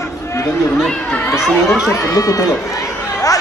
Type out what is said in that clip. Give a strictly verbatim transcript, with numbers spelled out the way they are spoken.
نغني أغنية، بس ما أقدرش ارفض لكم طلب.